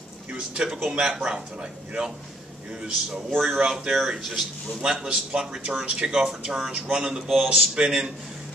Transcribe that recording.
He was typical Matt Brown tonight, you know. He was a warrior out there. He's just relentless punt returns, kickoff returns, running the ball, spinning.